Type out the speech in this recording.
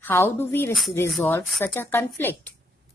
How do we resolve such a conflict?